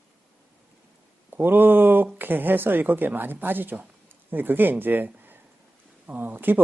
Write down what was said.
그렇게 해서 거기에 많이 빠지죠. 근데 그게 이제 give.